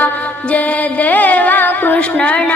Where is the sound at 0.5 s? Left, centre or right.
Centre.